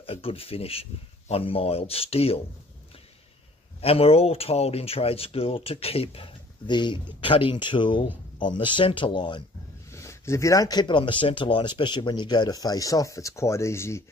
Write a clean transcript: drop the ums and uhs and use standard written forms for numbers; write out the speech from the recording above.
A good finish on mild steel. And we're all told in trade school to keep the cutting tool on the center line. Because if you don't keep it on the center line, especially when you go to face off, it's quite easy.